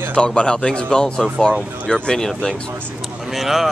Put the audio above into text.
Talk about how things have gone so far, your opinion of things. I mean,